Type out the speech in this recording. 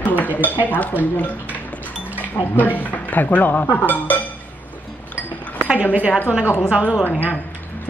我这个菜头滚了，排骨。排骨了啊！太久没给他做那个红烧肉了，你看。